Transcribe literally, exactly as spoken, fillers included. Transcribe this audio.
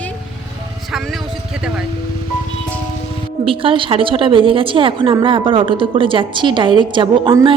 সামনে ওষুধ খেতে হয়। বিকাল সাড়ে ছটা বেজে গেছে, এখন আমরা আবার অটোতে করে যাচ্ছি, ডাইরেক্ট যাব অন্য।